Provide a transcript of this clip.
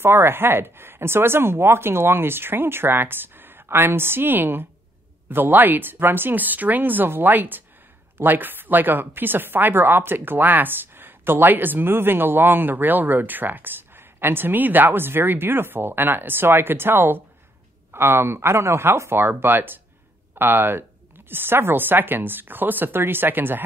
Far ahead. And so as I'm walking along these train tracks, I'm seeing the light, but I'm seeing strings of light like a piece of fiber optic glass. The light is moving along the railroad tracks. And to me, that was very beautiful. And so I could tell, I don't know how far, but several seconds, close to 30 seconds ahead.